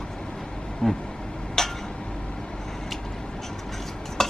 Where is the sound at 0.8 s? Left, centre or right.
Left.